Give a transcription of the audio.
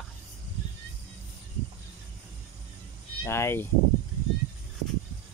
Đây.